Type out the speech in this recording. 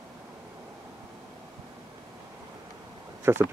Just a